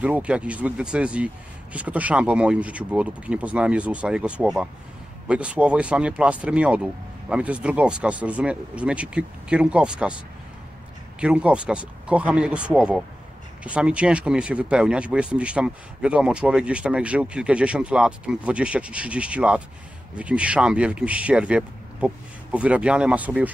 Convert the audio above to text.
Dróg, jakichś złych decyzji. Wszystko to szambo w moim życiu było, dopóki nie poznałem Jezusa, Jego słowa. Bo Jego słowo jest dla mnie plastrem miodu. Dla mnie to jest drogowskaz, rozumiecie? Kierunkowskaz. Kierunkowskaz. Kocham Jego słowo. Czasami ciężko mi jest je wypełniać, bo jestem gdzieś tam, wiadomo, człowiek gdzieś tam jak żył kilkadziesiąt lat, tam 20 czy 30 lat, w jakimś szambie, w jakimś ścierwie, powyrabiane ma sobie już.